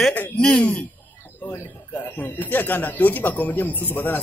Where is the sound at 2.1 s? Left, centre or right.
Left.